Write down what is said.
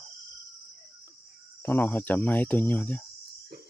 Nó họ chả may tôi nhiều thế.